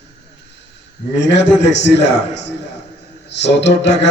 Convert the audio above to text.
মিনাতে দেখছিলাম 70 টাকা।